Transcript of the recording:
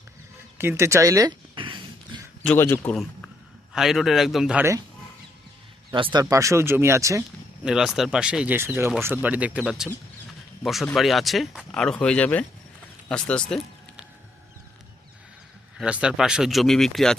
কিনতে চাইলে যোগাযোগ করুন। হাই রোডের একদম ধারে, রাস্তার পাশেও জমি আছে। রাস্তার পাশে এই যে সব জায়গায় বসত বাড়ি দেখতে পাচ্ছেন, বসত বাড়ি আছে, আরও হয়ে যাবে আস্তে আস্তে। রাস্তার পাশেও জমি বিক্রি আছে।